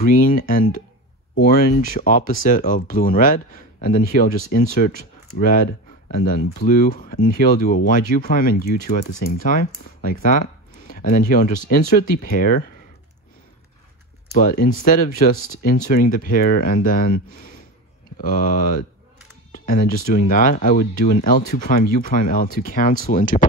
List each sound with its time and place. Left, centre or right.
0.1 s speech: left
14.4 s speech: left